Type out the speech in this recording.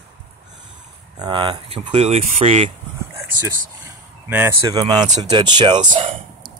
Completely free. It's just massive amounts of dead shells.